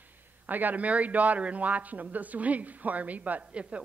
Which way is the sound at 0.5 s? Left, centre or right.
Right.